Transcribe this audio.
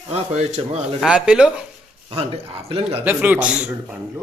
పోయొచ్చాము already. Apple. అంటే apple అని కాదు, రెండు fruits. రెండు పండ్లు.